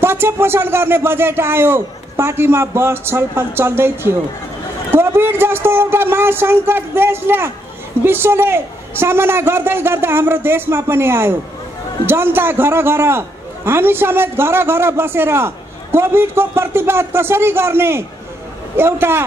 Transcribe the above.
पक्ष पोषण गर्ने बजेट आयो। पार्टीमा बहस छलफल चल्दै थियो। कोभिड जस्तो एउटा महासङ्कट देशले विश्वले सामना गर्दै गर्दा हाम्रो देशमा पनि आयो। जनता घर घर, हामी समेत घर घर बसेर कोभिडको प्रतिवाद कसरी गर्ने एउटा।